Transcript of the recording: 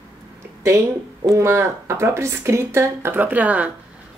Tem a própria escrita, a própria.